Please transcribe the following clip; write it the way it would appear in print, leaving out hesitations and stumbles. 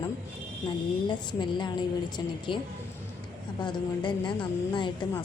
നല്ല സ്മെല്ലാണ് ഈ വെളിച്ചെണ്ണയ്ക്ക്. അപ്പോൾ അതുകൊണ്ട് തന്നെ നന്നായിട്ട്.